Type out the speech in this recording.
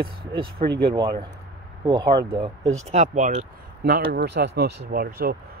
It's pretty good water. A little hard though. This is tap water, not reverse osmosis water. So